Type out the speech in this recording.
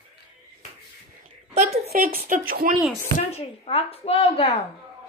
But to fix the 20th Century Fox logo.